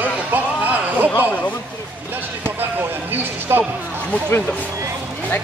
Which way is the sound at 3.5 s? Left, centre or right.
Right.